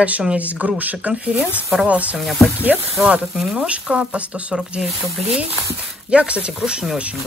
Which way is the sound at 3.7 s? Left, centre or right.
Right.